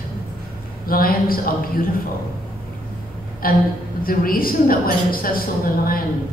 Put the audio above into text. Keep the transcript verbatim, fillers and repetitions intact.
Lions are beautiful. And the reason that when Cecil the lion